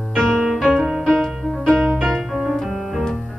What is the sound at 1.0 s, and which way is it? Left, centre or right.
Music, centre.